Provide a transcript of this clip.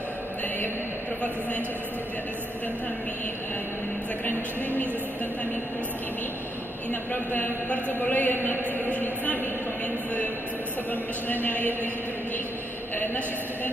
Ja prowadzę zajęcia ze studentami zagranicznymi, ze studentami polskimi i naprawdę bardzo boleję nad różnicami pomiędzy sposobem myślenia jednych i drugich. Nasi studenci